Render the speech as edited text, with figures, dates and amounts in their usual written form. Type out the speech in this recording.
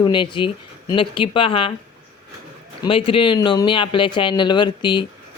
ठेवण्याची नक्की पहा. मैत्रिणींनो, मी आपल्या चॅनलवरती.